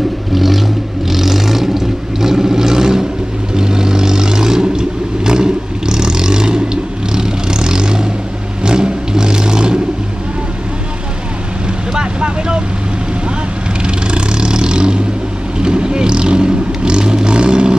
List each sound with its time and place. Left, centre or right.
0.3 s vehicle: centre
11.6 s vehicle: right
13.8 s vehicle: right